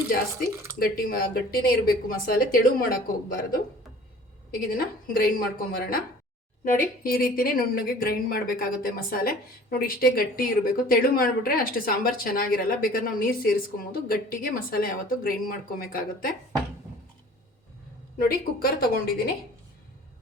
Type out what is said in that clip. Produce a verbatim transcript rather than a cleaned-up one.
ಜಾಸ್ತಿ ಗಟ್ಟಿ ಗಟ್ಟಿನೇ ಇರಬೇಕು ಮಸಾಲೆ, ತೆಳು ಮಾಡೋಕ್ಕೆ ಹೋಗಬಾರ್ದು. ಈಗ ಇದನ್ನು ಗ್ರೈಂಡ್ ಮಾಡ್ಕೊಂಬರೋಣ. ನೋಡಿ, ಈ ರೀತಿನೇ ನುಣ್ಣಗೆ ಗ್ರೈಂಡ್ ಮಾಡಬೇಕಾಗುತ್ತೆ ಮಸಾಲೆ. ನೋಡಿ, ಇಷ್ಟೇ ಗಟ್ಟಿ ಇರಬೇಕು. ತೆಳು ಮಾಡಿಬಿಟ್ರೆ ಅಷ್ಟು ಸಾಂಬಾರು ಚೆನ್ನಾಗಿರಲ್ಲ. ಬೇಕಾದ್ರೆ ನಾವು ನೀರು ಸೇರಿಸ್ಕೊಬೋದು. ಗಟ್ಟಿಗೆ ಮಸಾಲೆ ಯಾವತ್ತೂ ಗ್ರೈಂಡ್ ಮಾಡ್ಕೊಬೇಕಾಗುತ್ತೆ. ನೋಡಿ, ಕುಕ್ಕರ್ ತೊಗೊಂಡಿದ್ದೀನಿ.